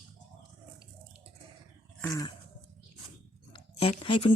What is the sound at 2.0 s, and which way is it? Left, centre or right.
Dog, centre.